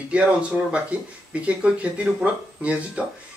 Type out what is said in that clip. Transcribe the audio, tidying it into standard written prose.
BTR অঞ্চলৰ বাসী বিশেষকৈ খেতিৰ ওপৰত নিয়োজিত।